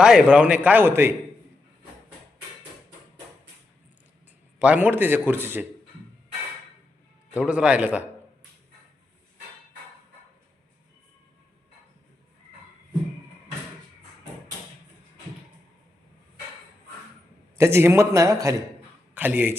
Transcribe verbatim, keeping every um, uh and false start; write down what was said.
काय ब्रावणे, काय होतंय? पाय मोड त्याच्या खुर्चीचे, तेवढंच राहिलं आता. त्याची हिंमत नाही हा खाली खाली यायची.